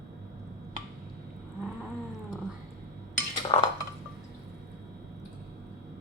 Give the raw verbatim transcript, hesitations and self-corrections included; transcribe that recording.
Wow.